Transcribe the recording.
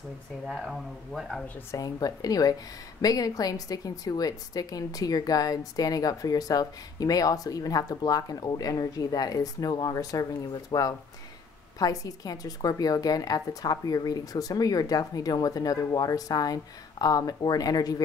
Way to say that. I don't know what I was just saying, but anyway, making a claim, sticking to it, sticking to your gun, standing up for yourself. You may also even have to block an old energy that is no longer serving you as well. Pisces, Cancer, Scorpio, again, at the top of your reading. So some of you are definitely dealing with another water sign or an energy.